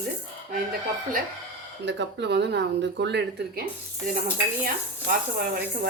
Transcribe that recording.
நான் இந்த கப்பில் வந்து நான் வந்து கொள்ளு எடுத்திருக்கேன். இதை நம்ம தனியாக வாசம் வர வரைக்கும்.